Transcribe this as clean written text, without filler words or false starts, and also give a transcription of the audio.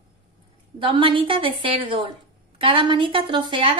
Dos manitas de cerdo, cada manita troceada.